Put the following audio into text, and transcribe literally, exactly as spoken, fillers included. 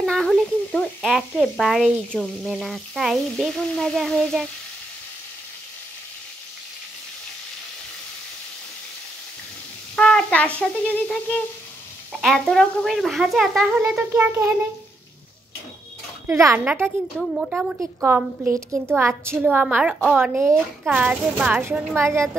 না হলে কিন্তু একেবারেই জমবে না, তাই বেগুন ভাজা হয়ে যাক। আর তার সাথে যদি থাকে এত রকমের ভাজা, তাহলে তো ক্যা কেহনে। রান্নাটা কিন্তু মোটামুটি কমপ্লিট, কিন্তু আজ ছিল আমার অনেক কাজ, বাসন মাজা তো।